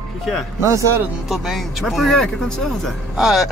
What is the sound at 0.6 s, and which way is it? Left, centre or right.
Speech, right.